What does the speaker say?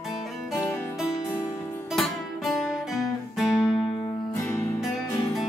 (no speech)